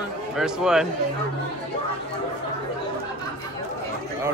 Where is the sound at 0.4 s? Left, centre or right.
Centre.